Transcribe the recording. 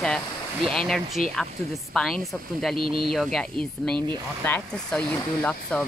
The energy up to the spine. So Kundalini yoga is mainly on that. So you do lots of